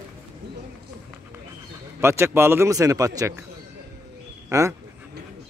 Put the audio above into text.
Patçak bağladı mı seni Patçak? Ha?